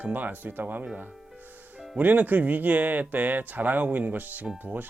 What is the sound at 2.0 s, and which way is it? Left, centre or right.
Speech, right.